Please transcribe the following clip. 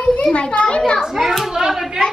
My Do love a good